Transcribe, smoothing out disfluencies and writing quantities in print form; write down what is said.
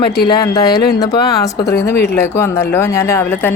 പറ്റിയില്ല. എന്തായാലും ഇന്നിപ്പോൾ ആസ്പത്രിയിൽ നിന്ന് വീട്ടിലേക്ക് വന്നല്ലോ. ഞാൻ രാവിലെ തന്നെ.